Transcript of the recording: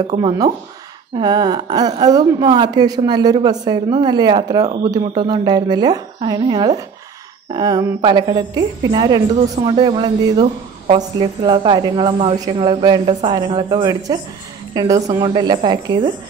വന്നു. അതും അത്യാവശ്യം നല്ലൊരു ബസ്സായിരുന്നു. നല്ല യാത്ര ബുദ്ധിമുട്ടൊന്നും ഉണ്ടായിരുന്നില്ല. അങ്ങനെ ഞങ്ങൾ പാലക്കാടെത്തി. പിന്നെ ആ 2 ദിവസം കൊണ്ട് നമ്മൾ എന്ത് ചെയ്തു, ഹോസ്റ്റലിലേക്കുള്ള കാര്യങ്ങളും ആവശ്യങ്ങളും വേണ്ട സാധനങ്ങളൊക്കെ മേടിച്ച് 2 ദിവസം കൊണ്ടെല്ലാം പാക്ക് ചെയ്ത്.